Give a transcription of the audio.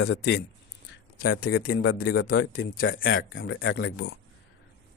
আছে 3, 4 থেকে 3 বাদ দিলে কত হয়? 3 4 1, আমরা 1 লিখবো।